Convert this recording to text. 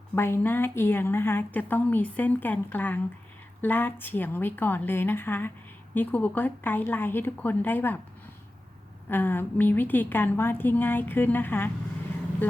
ใบหน้าเอียงนะคะ จะต้องมีเส้นแกนกลาง ลากเฉียงไว้ก่อนเลยนะคะ นี่ครูก็ guideline ให้ทุกคนได้แบบ มีวิธีการวาดที่ง่ายขึ้นนะคะ